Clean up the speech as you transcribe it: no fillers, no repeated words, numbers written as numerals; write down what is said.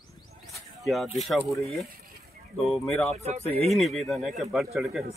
क्या दिशा हो रही है। तो मेरा आप सबसे यही निवेदन है कि बढ़ चढ़ के।